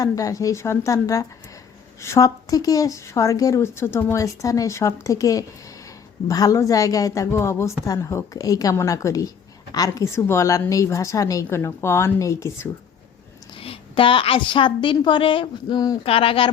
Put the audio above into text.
সেই সন্তানরা সব থেকে স্বর্গের উচ্চতম স্থানে, সব থেকে ভালো জায়গায় তাগো অবস্থান হোক, এই কামনা করি। আর কিছু বলার নেই, ভাষা নেই, কোনো কন নেই কিছু। তা আজ 7 দিন পরে কারাগার।